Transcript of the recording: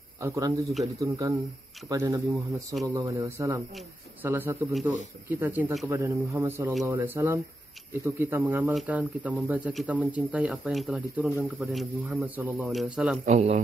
Al-Quran itu juga diturunkan kepada Nabi Muhammad SAW. Salah satu bentuk kita cinta kepada Nabi Muhammad SAW itu kita mengamalkan, kita membaca, kita mencintai apa yang telah diturunkan kepada Nabi Muhammad SAW. Allah.